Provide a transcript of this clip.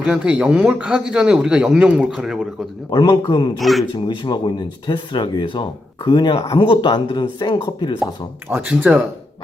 우리한테 역몰카 하기 전에 우리가 영영 몰카를 해버렸거든요. 얼만큼 저희를 지금 의심하고 있는지 테스트를 하기 위해서 그냥 아무것도 안 들은 생 커피를 사서 아, 진짜.